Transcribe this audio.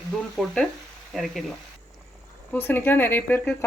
தூள் போட்டு இறக்கிடலாம். பூசணிக்காய் நிறைய பேருக்கு.